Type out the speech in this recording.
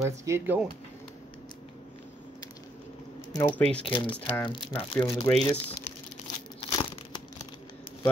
Let's get going. No face cam this time. Not feeling the greatest.